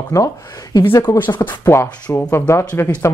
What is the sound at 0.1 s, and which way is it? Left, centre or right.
Speech, left.